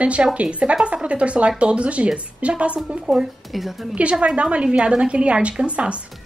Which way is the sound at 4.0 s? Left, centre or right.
Right.